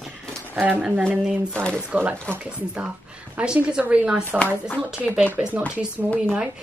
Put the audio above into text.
And then in the inside it's got like pockets and stuff. I just think it's a really nice size. It's not too big, but it's not too small, you know.